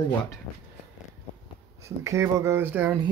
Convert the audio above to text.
What. So the cable goes down